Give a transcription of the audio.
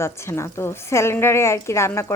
যাচ্ছে না। তো সিলিন্ডারে আর কি রান্না।